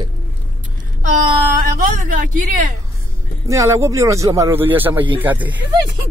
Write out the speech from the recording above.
Α, εγώ έλεγα, κύριε. Ναι, αλλά εγώ πληρώνω τις λαμαροδουλειές άμα γίνει κάτι. Δεν θα γίνει.